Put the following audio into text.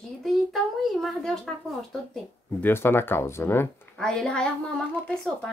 E estamos aí, mas Deus está conosco todo tempo. Deus está na causa, né? Aí ele vai arrumar mais uma pessoa para.